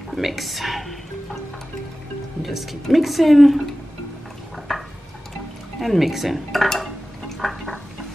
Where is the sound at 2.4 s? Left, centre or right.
Centre.